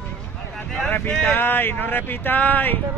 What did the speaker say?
No repitáis, no repitáis.